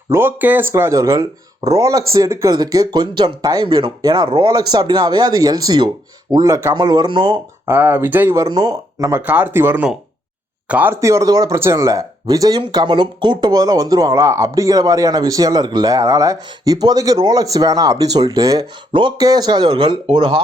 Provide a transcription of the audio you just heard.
லோகேஷ் கனகராஜ் அவர்கள் ரோலக்ஸ் எடுக்கிறதுக்கு கொஞ்சம் டைம் வேணும். ஏன்னா ரோலக்ஸ் அப்படின்னாவே அது எல்சியூ உள்ள கமல் வரணும், விஜய் வரணும், நம்ம கார்த்தி வரணும். கார்த்தி வர்றது கூட பிரச்சனை இல்லை, விஜயும் கமலும் கூட்டம் போதெல்லாம் வந்துருவாங்களா அப்படிங்கிற மாதிரியான விஷயம்லாம் இருக்குல்ல. அதனால் இப்போதைக்கு ரோலக்ஸ் வேணாம் அப்படின்னு சொல்லிட்டு லோகேஷ் ராஜ் அவர்கள் ஒரு